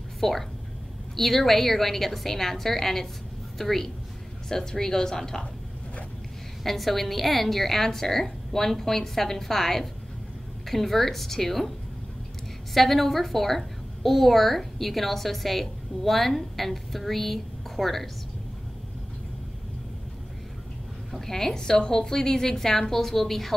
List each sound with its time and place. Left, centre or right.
0.2 s a woman's voice: centre
6.6 s a woman's voice: centre
12.7 s a woman's voice: centre
21.1 s a woman's voice: centre